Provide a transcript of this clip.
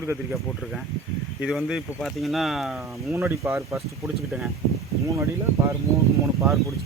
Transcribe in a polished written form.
கத்திரிக்காய் போட்டிருக்கேன். இது வந்து இப்போ பார்த்தீங்கன்னா 3 அடி பார் ஃபஸ்ட்டு பிடிச்சிக்கிட்டேங்க. 3 அடியில் பார் 3க்கு 3 பார் பிடிச்சி.